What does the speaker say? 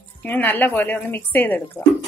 ഇനി നല്ലപോലെ ഒന്ന് മിക്സ് ചെയ്തെടുക്കുക.